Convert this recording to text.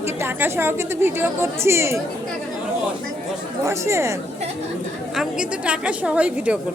টাকা সহ কিন্তু ভিডিও করছি, বসেন। আমি কিন্তু টাকা সহই ভিডিও করছি।